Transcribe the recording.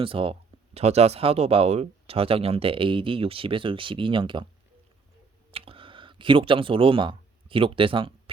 저자 사도 바울, 저작 연대 AD 60에서 62년경. 기록 장소 로마, 기록 대상.